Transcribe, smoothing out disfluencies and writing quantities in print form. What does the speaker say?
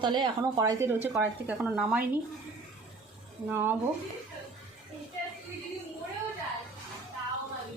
তাহলে এখনও কড়াইতে রয়েছে, কড়াই থেকে এখনও নামাইনি, নামাবো।